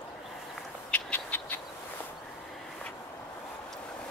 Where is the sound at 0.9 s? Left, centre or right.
Left.